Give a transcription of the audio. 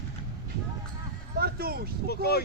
Bartuś, spokojnie.